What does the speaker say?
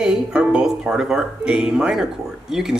A are both part of our A minor chord. You can